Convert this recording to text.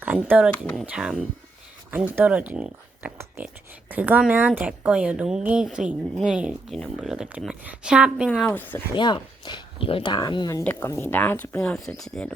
안 떨어지는, 잘 안 떨어지는 거 딱 붙게 해줘. 그거면 될 거예요. 넘길 수 있는지는 모르겠지만 쇼핑하우스고요. 이걸 다 안 만들 겁니다. 쇼핑하우스 제대로.